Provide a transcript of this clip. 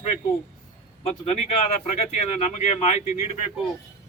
ಬೇಕು ಮತ್ತು ತನಿಖಾದ ಪ್ರಗತಿಯನ್ನು ನಮಗೆ ಮಾಹಿತಿ ನೀಡಬೇಕು.